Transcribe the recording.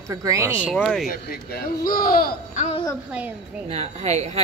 For Granny. That's right. Look, I want to go play with it. No, hey.